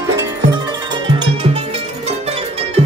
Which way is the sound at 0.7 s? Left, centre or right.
Centre.